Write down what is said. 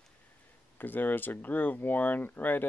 because there is a groove worn right